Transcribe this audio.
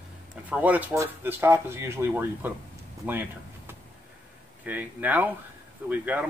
And for what it's worth, this top is usually where you put a lantern. Okay, now that we've got them